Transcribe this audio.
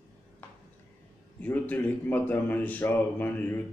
يؤتي الحڪمت من يشاء ومن.